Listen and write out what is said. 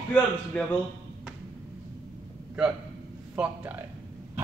Fyre dig, hvis du bliver ved. Godt. Fuck dig.